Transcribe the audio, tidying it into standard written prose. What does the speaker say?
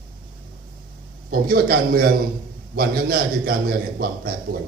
ผมคิดว่าการเมืองวันข้างหน้าคือการเมืองแห่งความแปรปรวน